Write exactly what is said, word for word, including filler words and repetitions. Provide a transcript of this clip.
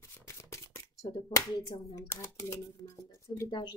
Co dopowiedzą nam karty Lenormanda? Co wydarzy